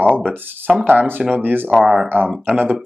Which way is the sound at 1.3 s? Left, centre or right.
Right.